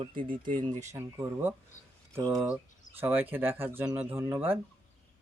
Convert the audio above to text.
দ্বিতীয় ইঞ্জেকশন করব। তো সবাইকে দেখার জন্য ধন্যবাদ।